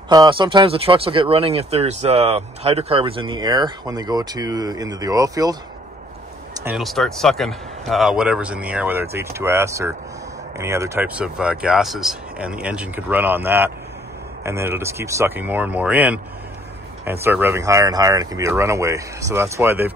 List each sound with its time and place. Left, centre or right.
0.1 s speech: centre